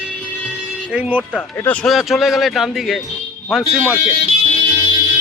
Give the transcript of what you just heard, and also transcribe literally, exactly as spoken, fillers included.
এই মোড়টা, এটা সোজা চলে গেলে ডান দিকে ফান্সি মার্কেট।